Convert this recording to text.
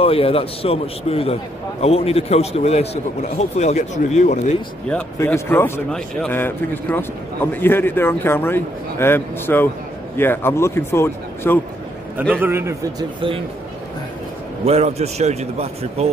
Oh yeah, that's so much smoother. I won't need a coaster with this, but hopefully I'll get to review one of these. Yep. Fingers crossed. Hopefully, mate. Yep. Fingers crossed. You heard it there on camera. So yeah, I'm looking forward. So another innovative thing, where I've just showed you the battery port.